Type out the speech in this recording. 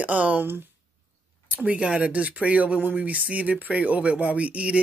We got to just pray over when we receive it, pray over it while we eat it.